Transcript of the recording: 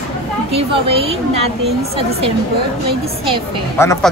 Giveaway natin sa December 27. Paano pag